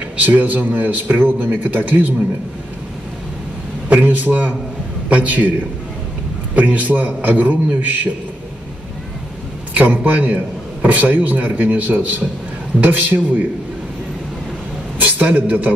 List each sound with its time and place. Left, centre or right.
0.2 s a man's voice: right
3.9 s a man's voice: right
6.5 s a man's voice: right
9.8 s a man's voice: right
15.0 s a man's voice: right